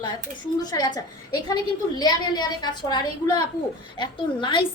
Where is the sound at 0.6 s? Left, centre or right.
Centre.